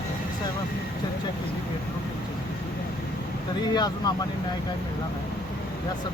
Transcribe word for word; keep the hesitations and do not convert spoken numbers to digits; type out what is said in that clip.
साहेबांनी चर्चा केली, भेटलो त्यांच्याशी, तरीही अजून आम्हाला न्याय काय मिळाला नाही. या.